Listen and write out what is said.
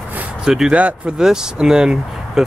So do that for this, and then for the